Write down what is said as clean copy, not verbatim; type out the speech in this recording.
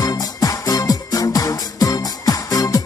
(no speech)